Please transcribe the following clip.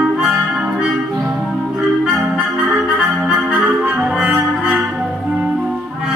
(no speech)